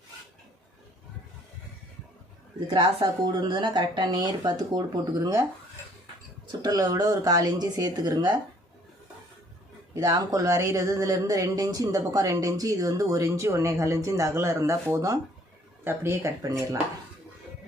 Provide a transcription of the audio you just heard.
இது கிராஸாக கோடு இருந்ததுன்னா கரெக்டாக நேர் பார்த்து கோடு போட்டுக்கிறோங்க. சுற்றளவை விட ஒரு 1/4 இன்ச்சு சேர்த்துக்கிறோங்க. இது ஆம்கோல் வரைகிறது இதுலேருந்து 2 இன்ச்சு, இந்த பக்கம் 2 இன்ச்சு, இது வந்து 1 இன்ச்சு 1.25 இன்ச்சு இந்த அகலம் இருந்தால் போதும். இது அப்படியே கட் பண்ணிடலாம்.